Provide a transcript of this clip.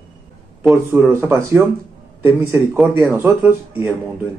Por su dolorosa pasión, ten misericordia de nosotros y del mundo entero.